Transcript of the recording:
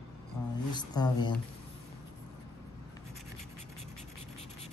Ahí está bien.